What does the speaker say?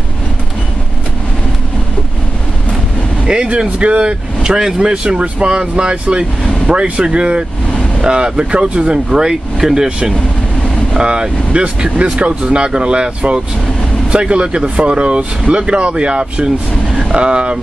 Engine's good, transmission responds nicely, brakes are good. The coach is in great condition. This coach is not going to last, folks. Take a look at the photos, look at all the options.